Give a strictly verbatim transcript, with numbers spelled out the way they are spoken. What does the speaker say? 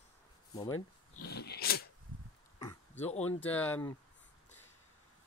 Moment. So, und ähm,